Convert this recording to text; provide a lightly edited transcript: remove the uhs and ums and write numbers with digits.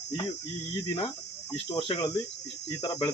ಈ ಈ ಈ ದಿನ ಇಷ್ಟು ವರ್ಷಗಳಲ್ಲಿ ಈ ಥರ ಬೆಳೆದ.